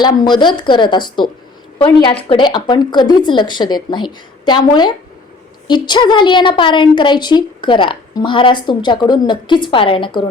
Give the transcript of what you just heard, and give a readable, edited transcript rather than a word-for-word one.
मदत करत असतो, पण याकडे आपण कधीच लक्ष देत नाही. त्यामुळे इच्छा झाली आहे ना पारायण करायची, करा. महाराज तुमच्याकडून नक्कीच पारायण करून.